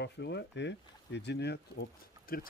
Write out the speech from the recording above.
Профила е единият от трите.